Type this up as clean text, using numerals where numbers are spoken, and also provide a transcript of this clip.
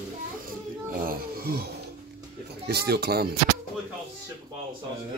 It's still climbing.